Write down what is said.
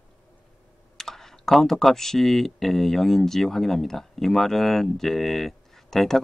카운터 값이 0인지 확인합니다. 이 말은 이제 데이터가